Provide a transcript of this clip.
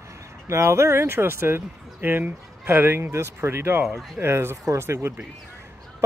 Now they're interested in petting this pretty dog, as of course they would be.